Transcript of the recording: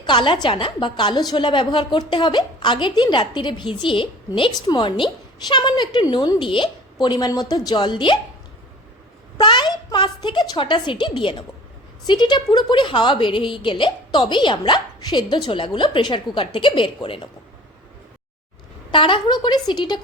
কালা চানা বা কালো ছোলা ব্যবহার করতে হবে। আগের দিন রাত্রিরে ভিজিয়ে নেক্সট মর্নিং সামান্য একটু নুন দিয়ে পরিমাণ মতো জল দিয়ে প্রায় 5 থেকে 6টা সিটি দিয়ে নেব। সিটিটা পুরোপুরি হাওয়া বেরিয়ে গেলে তবেই আমরা সেদ্ধ ছোলাগুলো প্রেশার কুকার থেকে বের করে নেব। তাড়াহুড়ো করে সিটিটা।